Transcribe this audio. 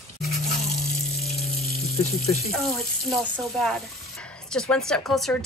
Fishy, fishy. Oh, it smells so bad. It's just one step closer.